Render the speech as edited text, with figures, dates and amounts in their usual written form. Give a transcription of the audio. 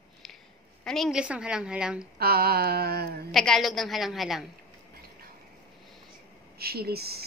Ano English ng halang-halang? Tagalog ng halang-halang. Chilies.